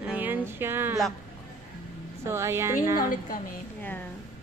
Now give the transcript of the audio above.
Ayan siya. Black. So, ayan na. Tingin na ulit kami. Yeah.